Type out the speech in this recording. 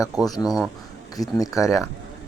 Кожного квітникаря.